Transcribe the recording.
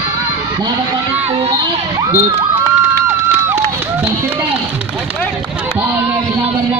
Laban natin Umat. Good. Basket count. Foul number.